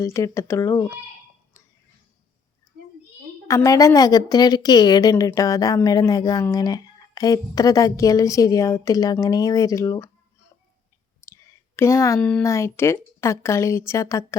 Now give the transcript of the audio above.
കിട്ടത്തുള്ളൂ. അമ്മയുടെ നഖത്തിനൊരു കേടുണ്ട് കേട്ടോ. അത് അമ്മയുടെ നഖം അങ്ങനെ എത്ര ഇതാക്കിയാലും ശരിയാവത്തില്ല, അങ്ങനെ വരുള്ളൂ. പിന്നെ നന്നായിട്ട് തക്കാളി വെച്ച് ആ തക്കാളി.